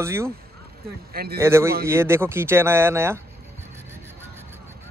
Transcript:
You? ये देखो की चैन आया नया।